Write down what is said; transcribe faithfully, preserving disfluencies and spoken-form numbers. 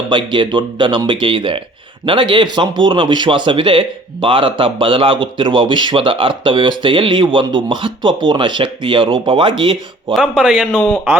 ಬಗ್ಗೆ ದೊಡ್ಡ ನಂಬಿಕೆ ಇದೆ. ನನಗೆ ಸಂಪೂರ್ಣ ವಿಶ್ವಾಸವಿದೆ, ಭಾರತ ಬದಲಾಗುತ್ತಿರುವ ವಿಶ್ವದ ಅರ್ಥವ್ಯವಸ್ಥೆಯಲ್ಲಿ ಒಂದು ಮಹತ್ವಪೂರ್ಣ ಶಕ್ತಿಯ ರೂಪವಾಗಿ ಪರಂಪರೆಯನ್ನು.